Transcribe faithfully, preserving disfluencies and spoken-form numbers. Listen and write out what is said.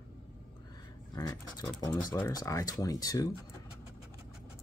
All right, let's do our bonus letters. I twenty-two.